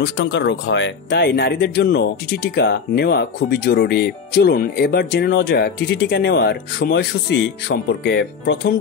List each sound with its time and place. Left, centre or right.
0.0 s speech: left